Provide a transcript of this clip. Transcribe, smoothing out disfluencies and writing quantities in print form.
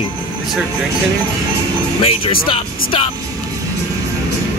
They serve drinks in here? Major, stop, stop!